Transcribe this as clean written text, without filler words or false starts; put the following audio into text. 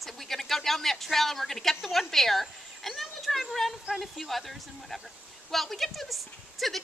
And we're going to go down that trail and we're going to get the one bear. And then we'll drive around and find a few others and whatever. Well, we get to the